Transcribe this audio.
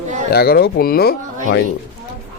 11 পূর্ণ হয়নি।